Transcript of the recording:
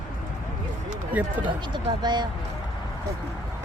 예쁘다. 여기도 봐봐요.